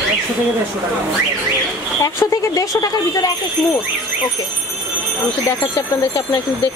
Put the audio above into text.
100 থেকে 150 টাকা। 100 থেকে 150 টাকার ভিতরে এক এক মুঠ। ওকে, আমি তো দেখাচ্ছি আপনাদেরকে, আপনারা কিন্তু।